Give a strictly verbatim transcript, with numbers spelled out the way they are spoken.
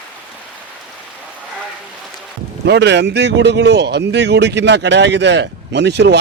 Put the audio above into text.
ನೋಡ್ರಿ, ಹಂದಿಗೂಡುಗಳು ಹಂದಿಗೂಡುಕಿನ್ನ ಕಡೆ ಆಗಿದೆ ಮನುಷ್ಯರು.